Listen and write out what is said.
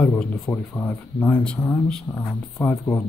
5 goes into 45 9 times, and 5 goes